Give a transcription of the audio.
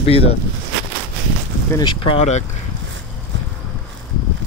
Be the finished product.